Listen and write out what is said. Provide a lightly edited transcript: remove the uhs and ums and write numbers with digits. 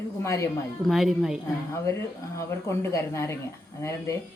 കുമാരിയമ്മായി. കുമാരിയമ്മായി. അവർക്കുണ്ട് കരുനാരങ്ങ. അന്നേരം ദേ.